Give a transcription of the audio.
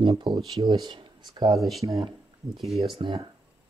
Получилась сказочная, интересная.